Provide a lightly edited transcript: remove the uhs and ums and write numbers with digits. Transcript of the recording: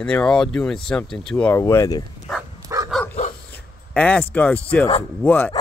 And they're all doing something to our weather. Ask ourselves, what?